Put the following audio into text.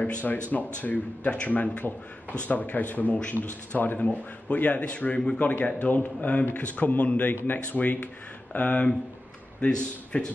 So it's not too detrimental. Just have a coat of emulsion just to tidy them up. But yeah, this room we've got to get done because come Monday next week, there's fitted.